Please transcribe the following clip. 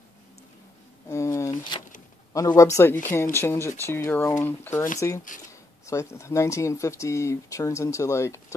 And on her website, you can change it to your own currency. So 1950 turns into like